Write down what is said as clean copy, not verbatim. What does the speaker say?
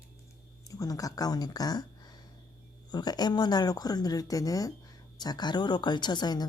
이거는 가까우니까 우리가 M1R로 코를 누를 때는 자, 가로로 걸쳐져 있는.